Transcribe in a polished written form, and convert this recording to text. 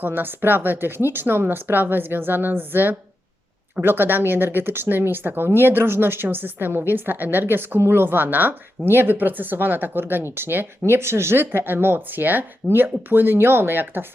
Na sprawę techniczną, na sprawę związaną z blokadami energetycznymi, z taką niedrożnością systemu, więc ta energia skumulowana, niewyprocesowana tak organicznie, nieprzeżyte emocje, nieupłynnione jak ta